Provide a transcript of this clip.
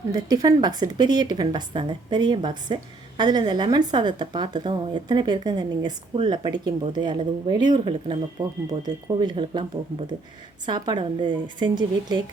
இந்த tiffin box, இது பெரிய டிஃபன் பாக்ஸ் தாங்க, பெரிய பாக்ஸு. அதில் இந்த லெமன் சாதத்தை பார்த்ததும் எத்தனை பேருக்குங்க நீங்கள் ஸ்கூலில் படிக்கும்போது அல்லது வெளியூர்களுக்கு நம்ம போகும்போது, கோவில்களுக்கெலாம் போகும்போது சாப்பாடை வந்து செஞ்சு வீட்டிலேயே.